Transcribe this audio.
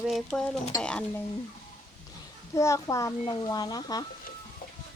เวเฟอร์ลงไปอันหนึ่ง เพื่อความนัวนะคะ